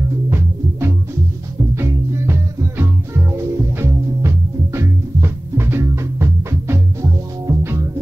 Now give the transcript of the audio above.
Each and every day.